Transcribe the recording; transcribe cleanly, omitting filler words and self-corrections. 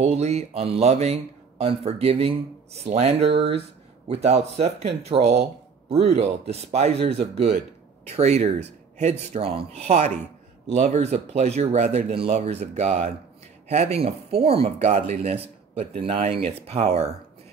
Unloving, unforgiving, slanderers, without self-control, brutal, despisers of good, traitors, headstrong, haughty, lovers of pleasure rather than lovers of God, having a form of godliness, but denying its power.